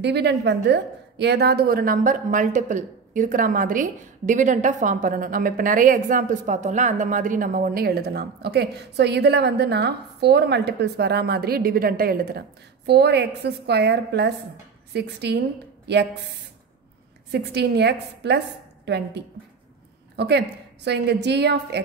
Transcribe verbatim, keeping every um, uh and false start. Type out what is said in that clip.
Dividend வந்து ஏதாவது ஒரு நம்பர் மல்டிபிள் இருக்கிற மாதிரி டிவிடெண்ட்டை ஃபார்ம் பண்ணணும். நம்ம இப்போ நிறைய எக்ஸாம்பிள்ஸ் பார்த்தோம்ல, அந்த மாதிரி நம்ம ஒன்று எழுதலாம். ஓகே, ஸோ இதில் வந்து நான் ஃபோர் மல்டிபிள்ஸ் வரா மாதிரி டிவிடெண்ட்டை எழுதுகிறேன். Four x square plus sixteen x sixteen x plus twenty. Okay, so இங்கே ஜி ஆஃப்.